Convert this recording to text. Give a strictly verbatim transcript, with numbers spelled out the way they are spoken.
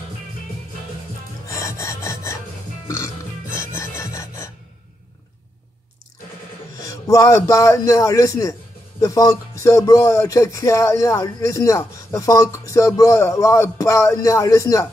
Right about now, listen it. The Funk Soul Brother, check it out now, listen now. The Funk Soul Brother, right about now, listen up.